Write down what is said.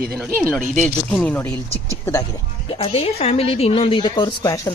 ಇದೆ ನೋಡಿ, ಇಲ್ಲಿ ನೋಡಿ, ಇದೇ ಜುಕಿನಿ ನೋಡಿ, ಇಲ್ಲಿ ಚಿಕ್ಕ ಚಿಕ್ಕದಾಗಿದೆ. ಅದೇ ಫ್ಯಾಮಿಲಿದು ಇನ್ನೊಂದು, ಇದಕ್ಕೆ ಅವರು ಸ್ಕ್ವಾಶ್.